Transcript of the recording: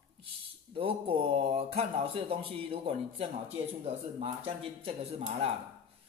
如果看老师的东西，如果你正好接触的是麻，将近这个是麻辣的。